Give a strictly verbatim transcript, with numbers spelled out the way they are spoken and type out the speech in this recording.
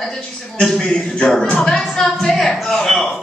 I thought you said more. This meeting's adjourned. No, that's not fair. No.